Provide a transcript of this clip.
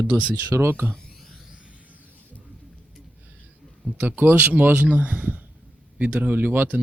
Досить широка. Також можна відрегулювати.